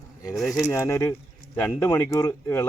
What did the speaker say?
ഏകദേശം ഞാനൊരു 2 മണിക്കൂർ വെള്ളം.